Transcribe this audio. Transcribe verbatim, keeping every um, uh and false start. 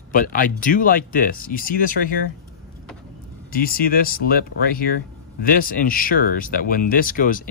But I do like this. You see this right here? Do you see this lip right here? This ensures that when this goes